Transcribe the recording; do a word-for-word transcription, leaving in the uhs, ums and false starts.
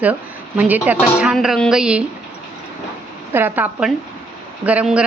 म्हणजे त्याचा छान रंग येईल. तर आता आपण गरम गरम.